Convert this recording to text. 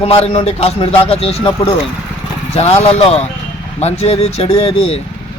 కుమారి నుండి కాశ్మీర్ దాకా చేసినప్పుడు జనాలలో మంచి ఏది చెడు ఏది.